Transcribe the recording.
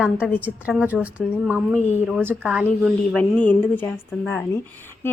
అంత విచిత్రంగా చూస్తుంది మా అమ్మ ఈ రోజు ఖాళీగా ఉండి ఇవన్నీ ఎందుకు చేస్తుందా అని.